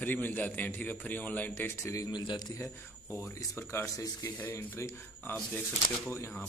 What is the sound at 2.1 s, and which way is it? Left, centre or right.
Speech, left.